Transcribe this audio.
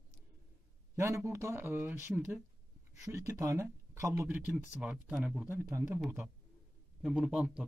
Yani burada şimdi şu iki tane kablo birikintisi var. Bir tane burada, bir tane de burada. Ben bunu bantladım.